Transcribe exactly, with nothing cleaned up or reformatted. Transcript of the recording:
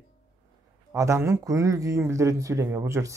Адамның көңіл күйін білдіретін сөйлем, иә, бұл жерде.